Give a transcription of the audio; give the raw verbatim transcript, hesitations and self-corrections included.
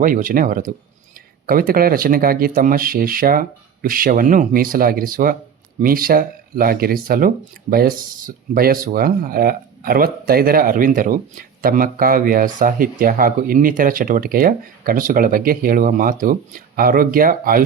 ಯೋಜನೆ ಅವರದು. ಕವಿತೆಗಳ ರಚನೆಗಾಗಿ ತಮ್ಮ ಶೇಷಾಯುಷ್ಯವನ್ನು ಮೀಸಲಾಗಿರಿಸುವ ಮೀಸಲಾಗಿರಿಸಲು ಬಯಸ್ ಬಯಸುವ ಅರವತ್ತೈದರ ಅರವಿಂದರು ತಮ್ಮ ಕಾವ್ಯ, ಸಾಹಿತ್ಯ ಹಾಗೂ ಇನ್ನಿತರ ಚಟುವಟಿಕೆಯ ಕನಸುಗಳ ಬಗ್ಗೆ ಹೇಳುವ ಮಾತು ಆರೋಗ್ಯ. ಆಯುಷ್ಯ.